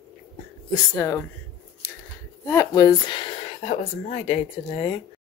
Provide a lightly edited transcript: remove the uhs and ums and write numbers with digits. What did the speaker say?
So that was my day today.